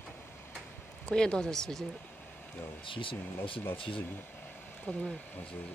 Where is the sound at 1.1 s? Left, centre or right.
Centre.